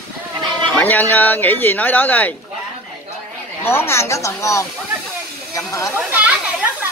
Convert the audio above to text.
Bạn Nhân nghĩ gì nói đó coi. Món ăn rất là ngon. Chấm hết.